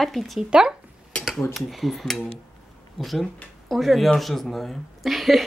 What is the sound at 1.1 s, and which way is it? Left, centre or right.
Mechanisms, left.